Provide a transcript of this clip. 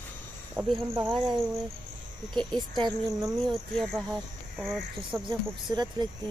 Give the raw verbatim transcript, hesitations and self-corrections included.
अभी हम बाहर आए हुए हैं क्योंकि इस टाइम जो नमी होती है बाहर और जो सब्जियां खूबसूरत लगती हैं।